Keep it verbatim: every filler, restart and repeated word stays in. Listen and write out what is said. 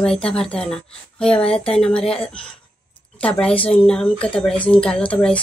ইতা পারতায় না হইয়া বাদে তাই আমারে তাবড়াইছেন, নাক মুখে তাবড়াইছেন, গালো তাবড়াইছেন।